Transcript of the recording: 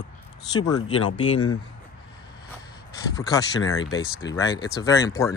super, you know, being precautionary, basically, right? It's a very important.